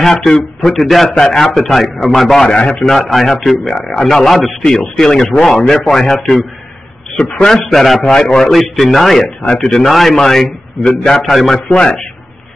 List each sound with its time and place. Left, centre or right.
0.0 s a man's voice: centre
2.4 s a man's voice: left
2.8 s a man's voice: centre
7.5 s speech: centre
8.0 s a man's voice: left
8.5 s speech: centre
9.4 s a man's voice: left
9.8 s a man's voice: centre
10.8 s a man's voice: left
11.2 s speech: centre
11.7 s a man's voice: left